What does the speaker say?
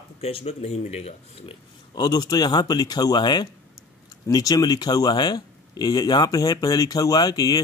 आपको कैशबैक नहीं मिलेगा। और दोस्तों यहाँ पे लिखा हुआ है, नीचे में लिखा हुआ है, यहाँ पे है, पहले लिखा हुआ है कि ये।